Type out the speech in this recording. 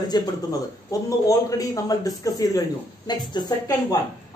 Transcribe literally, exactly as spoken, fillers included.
പരിചയപ്പെടുത്തുന്നത്. ഒന്ന് ഓൾറെഡി നമ്മൾ ഡിസ്കസ് ചെയ്ത് കഴിഞ്ഞു. Next second one.